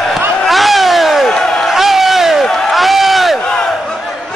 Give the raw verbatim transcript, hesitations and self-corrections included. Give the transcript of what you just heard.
Hey! Hey! Hey!